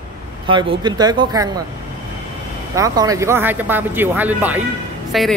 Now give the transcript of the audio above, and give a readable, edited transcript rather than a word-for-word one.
Thời buổi kinh tế khó khăn mà. Đó, con này chỉ có 230 triệu 207. Xe đẹp.